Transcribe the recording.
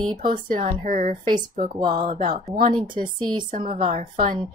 posted on her Facebook wall about wanting to see some of our fun